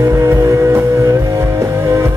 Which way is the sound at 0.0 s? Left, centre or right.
Right.